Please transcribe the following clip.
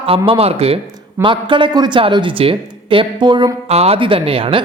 അമ്മമാർക്ക് മക്കളെക്കുറിച്ച് ആലോചിച്ച് എപ്പോഴും ആദി തന്നെയാണ്.